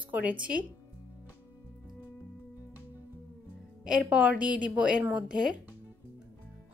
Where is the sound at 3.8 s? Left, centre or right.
Centre.